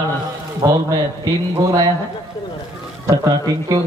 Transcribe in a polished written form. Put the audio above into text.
Ball में 3 गोल आया है चतरा टीम की ओर।